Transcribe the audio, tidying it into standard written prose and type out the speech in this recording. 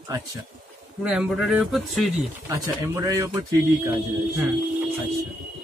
আচ্ছা। পুরো এমব্রয়ডারির উপর 3D। আচ্ছা, এমব্রয়ডারির উপর 3D কাজ রয়েছে। হ্যাঁ। আচ্ছা।